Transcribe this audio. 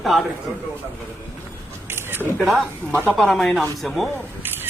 Order ఇచ్చింది. ఇక్కడ మతపరమైన అంశము.